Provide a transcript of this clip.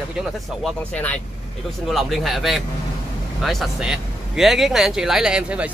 Cô chú nào thích sở qua con xe này thì cô xin vui lòng liên hệ với em. Đấy, sạch sẽ. Ghế ghiếc này anh chị lấy là em sẽ vệ.